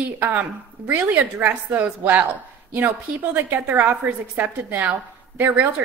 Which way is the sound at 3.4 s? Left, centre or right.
Right.